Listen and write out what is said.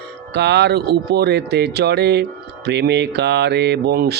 কার উপরেতে চড়ে, প্রেমে কারে বংশী।